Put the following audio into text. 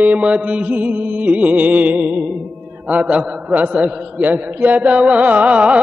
ಮತಿಃ ಅತಃ ಪ್ರಸಹ್ಯ ಹ್ಯಥವಾ.